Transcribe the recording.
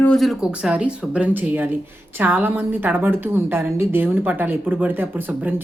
రోజులకు ఒకసారి శుభ్రం చేయాలి. చాలామంది తడబడుతూ ఉంటారండి, దేవుని పటాలు ఎప్పుడు పడితే అప్పుడు శుభ్రం.